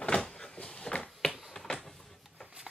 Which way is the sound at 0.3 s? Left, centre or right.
Centre.